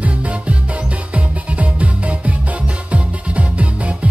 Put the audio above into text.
(no speech)